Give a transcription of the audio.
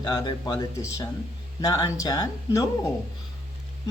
Other politician na andyan? No.